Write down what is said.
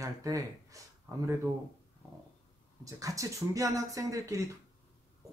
할 때 아무래도 이제 같이 준비하는 학생들끼리.